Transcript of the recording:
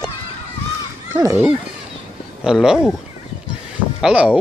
Hello. Hello. Hello.